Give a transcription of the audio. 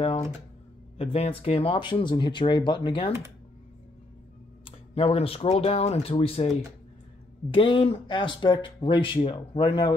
Down, advanced game options, and hit your A button again. Now we're going to scroll down until we say game aspect ratio. Right now